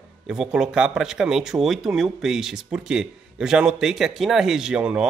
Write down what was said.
Eu vou colocar praticamente 8 mil peixes. Por quê? Eu já notei que aqui na região